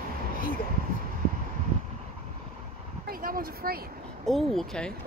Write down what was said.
Here you go. That one's a freight. Oh, okay.